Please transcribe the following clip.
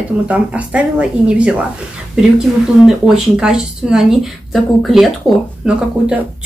Поэтому там оставила и не взяла. Брюки выполнены очень качественно, они в такую клетку, но какую-то.